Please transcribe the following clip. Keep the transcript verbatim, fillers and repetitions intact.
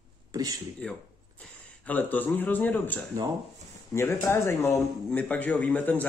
Prišli. Jo. Hele, to zní hrozně dobře. No. Mě by právě zajímalo, my pak, že jo, víme ten.